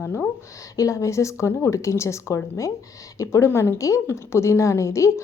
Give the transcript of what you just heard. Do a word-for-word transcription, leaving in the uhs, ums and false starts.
ఇలా వేసేసుకొని ఉడికించేసుకోవడమే. ఇప్పుడు మనకి పుదీనా అనేది.